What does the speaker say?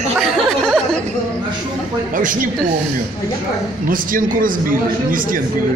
А уж не помню. Но стенку разбили. Не стенку.